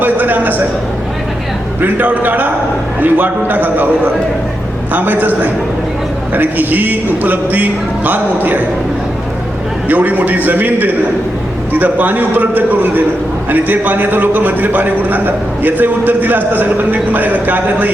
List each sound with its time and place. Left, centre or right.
0.0 s a sound: right
1.8 s a man's voice: right
6.3 s a man's voice: right
9.9 s a man's voice: right